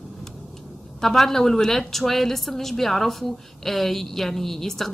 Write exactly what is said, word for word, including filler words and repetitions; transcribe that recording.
طبعا لو الولاد شوية لسه مش بيعرفوا آه، يعني يستخدموا.